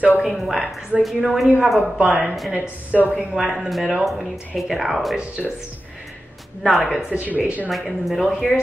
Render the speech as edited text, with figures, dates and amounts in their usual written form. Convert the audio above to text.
Soaking wet, because like, you know when you have a bun and it's soaking wet in the middle, when you take it out, it's just not a good situation, like in the middle here.